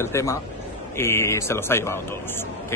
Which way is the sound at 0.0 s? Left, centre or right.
Centre.